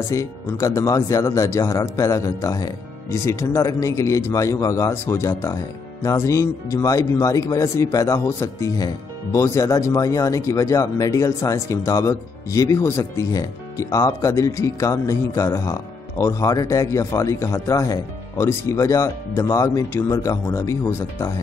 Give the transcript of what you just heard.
से उनका दिमाग ज़्यादा दर्जा हरारत पैदा करता है, जिसे ठंडा रखने के लिए जमाइयों का आगाज़ हो जाता है। नाज़रीन, जमाई बीमारी की वजह से भी पैदा हो सकती है। बहुत ज़्यादा जमाइयाँ आने की वजह मेडिकल साइंस के मुताबिक ये भी हो सकती है कि आपका दिल ठीक काम नहीं कर रहा और हार्ट अटैक या फालिज का ख़तरा है, और इसकी वजह दिमाग में ट्यूमर का होना भी हो सकता है।